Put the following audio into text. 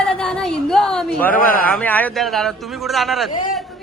जाणार हिंदू आहो आम्ही. बरोबर, आम्ही अयोध्येला जाणार, तुम्ही कुठे जाणार आहात?